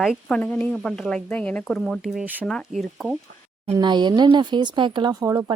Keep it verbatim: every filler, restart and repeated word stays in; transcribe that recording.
Like பண்ணுங்கள். நீங்கள் பண்ணுற லைக் தான் எனக்கு ஒரு மோட்டிவேஷனாக இருக்கும். நான் என்னென்ன ஃபேஸ் பேக்கெல்லாம் ஃபாலோ.